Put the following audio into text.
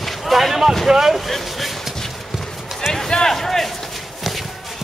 Stand him up, Joe. Center.